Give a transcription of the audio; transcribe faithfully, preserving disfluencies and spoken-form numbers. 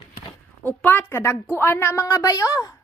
Upat kadagkuan na, mga bay, oh.